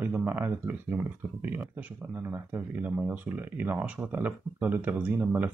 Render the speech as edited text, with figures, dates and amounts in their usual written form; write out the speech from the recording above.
أيضا مع عادة الإثيريوم الافتراضية. نكتشف أننا نحتاج إلى ما يصل إلى 10,000 كتلة لتخزين الملف.